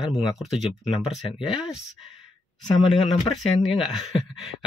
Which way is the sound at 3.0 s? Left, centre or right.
Centre.